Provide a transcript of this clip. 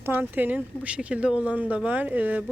Pantene'in bu şekilde olanı da var. Bu